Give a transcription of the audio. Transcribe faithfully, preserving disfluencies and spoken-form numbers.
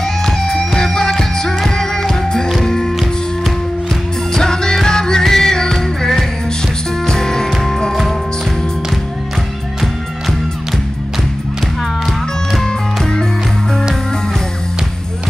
If I could turn the page, in time that I rearrange just a day or two.